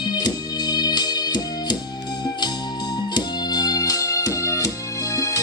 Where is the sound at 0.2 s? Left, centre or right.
Left.